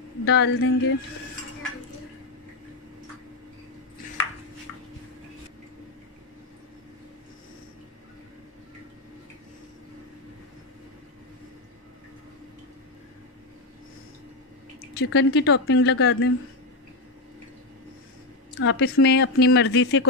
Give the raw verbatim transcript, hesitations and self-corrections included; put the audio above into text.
डाल देंगे। चिकन की टॉपिंग लगा दें। आप इसमें अपनी मर्ज़ी से।